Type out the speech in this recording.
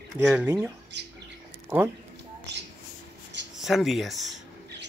Día del Niño con sandías.